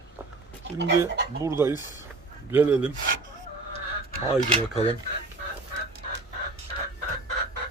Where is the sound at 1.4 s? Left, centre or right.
Centre.